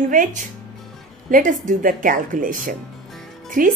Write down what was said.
In which, let us do the calculation. 3